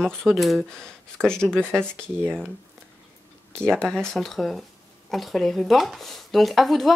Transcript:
Morceaux de scotch double face qui apparaissent entre les rubans. Donc à vous de voir.